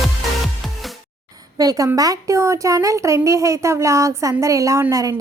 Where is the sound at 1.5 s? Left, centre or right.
Right.